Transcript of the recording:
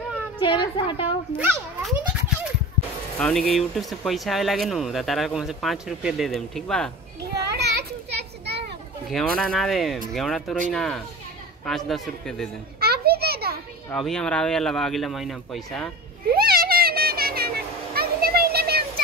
चेहरे से हटाओ अपना। हमनी के यूट्यूब से पैसा आवे लागे नु त तारा को से 5 रुपये they them, ठीक बा? घेवड़ा ना देम, घेवड़ा तो रही ना, 5-10 रुपये they them. अभी दे दो। अभी हमरा आवे वाला बा अगला महीना में पैसा। ना ना ना ना ना ना, अगले महीने में हम।